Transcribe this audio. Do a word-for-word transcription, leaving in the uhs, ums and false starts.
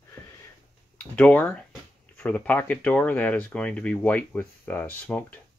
Door, for the pocket door, that is going to be white with uh, smoked.